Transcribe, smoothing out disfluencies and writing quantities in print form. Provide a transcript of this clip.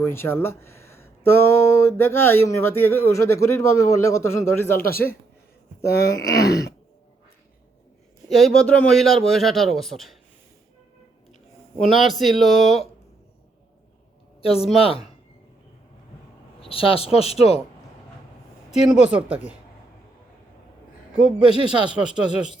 ইনশাআল্লাহ। তো দেখাই হোমিওপ্যাথি ঔষধ একুরেটভাবে পড়লে কত সুন্দর রেজাল্ট আসে। তো এই ভদ্র মহিলার বয়স 18 বছর। ওনার ছিল এজমা, শ্বাসকষ্ট 3 বছর থাকে, খুব বেশি শ্বাসকষ্ট।